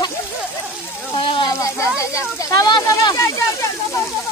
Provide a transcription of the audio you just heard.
Sabar, sabar.